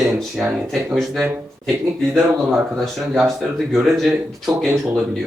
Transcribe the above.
Genç, yani teknolojide teknik lider olan arkadaşların yaşları da görece çok genç olabiliyor.